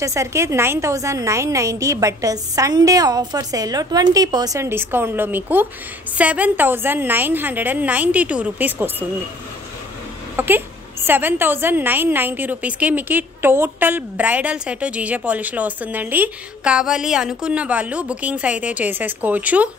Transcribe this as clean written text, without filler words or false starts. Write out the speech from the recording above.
వచ్చేసరికి 9,990, but Sunday offer సేల్లో 20% డిస్కౌంట్లో మీకు 7,992 రూపీస్కి వస్తుంది. ఓకే, 7,990 రూపీస్కి మీకు total bridal set GJ పాలిష్లో వస్తుందండి. కావాలి అనుకున్న వాళ్ళు బుకింగ్స్ అయితే చేసేసుకోవచ్చు.